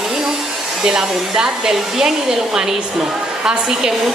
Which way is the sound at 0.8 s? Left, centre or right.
Centre.